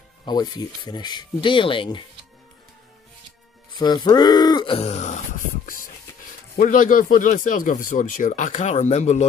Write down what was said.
I'll wait for you to finish. Dealing. Furfrou. Ugh, for fuck's sake. What did I go for? Did I say I was going for Sword and Shield? I can't remember.